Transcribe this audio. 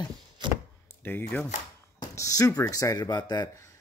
There you go. Super excited about that.